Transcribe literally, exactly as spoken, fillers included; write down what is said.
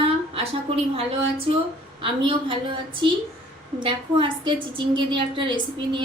আশা করি ভালো আছো, আমিও ভালো আছি। দেখো, আজকে চিচিঙ্গে দিয়ে একটা রেসিপি নিয়ে।